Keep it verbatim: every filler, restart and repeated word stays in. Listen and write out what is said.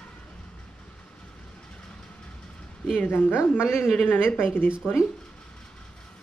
ఈ విధంగా మళ్ళీ నీడిల్ అనేది పైకి తీసుకొని.